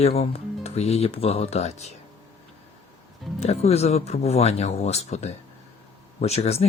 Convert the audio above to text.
Твоєї благодаті. Дякую за випробування, Господи, бо через них